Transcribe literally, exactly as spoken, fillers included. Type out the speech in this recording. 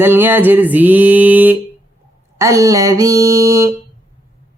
দাল ইয়া জের জি, আল্লাযী।